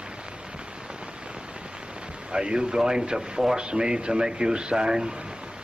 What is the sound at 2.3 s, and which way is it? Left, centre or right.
Speech, right.